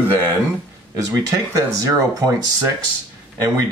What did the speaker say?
Then is we take that 0.6 and we